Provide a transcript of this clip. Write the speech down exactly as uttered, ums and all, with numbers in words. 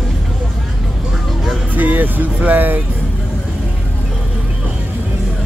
Got a T S U flag.